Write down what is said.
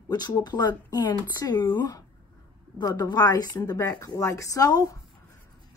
which will plug into the device in the back like so.